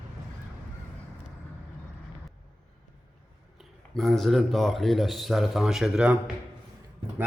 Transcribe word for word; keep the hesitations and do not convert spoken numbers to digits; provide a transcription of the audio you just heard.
Mənzilin daxili ilə sizləri tanış edirəm.